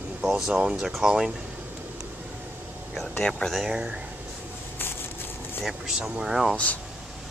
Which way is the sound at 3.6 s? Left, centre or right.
Centre.